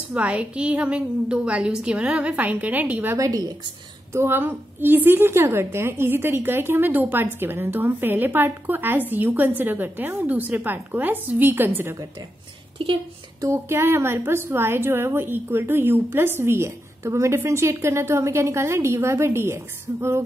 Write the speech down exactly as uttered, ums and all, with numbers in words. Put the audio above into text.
Y की हमें दो वैल्यूज गिवन है, हमें फाइंड करना है d y by d x. तो हम इजीली क्या करते हैं, इजी तरीका है कि हमें दो पार्ट्स गिवन है, तो हम पहले पार्ट को as you consider करते हैं और दूसरे पार्ट को as we consider करते हैं, ठीक है। तो क्या है हमारे पास, y जो है वो equal to u plus v है। तो हमें डिफ्रेंशिएट करना है, तो हमें क्या निकालना है, d y by d x. और।